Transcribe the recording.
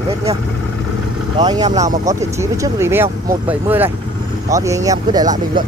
Hết nhá. Đó, anh em nào mà có thiện chí với chiếc Rebel 170 này, đó thì anh em cứ để lại bình luận.